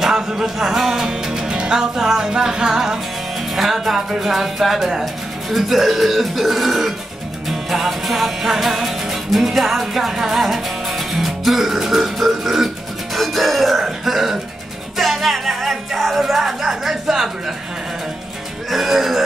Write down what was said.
Outside my house.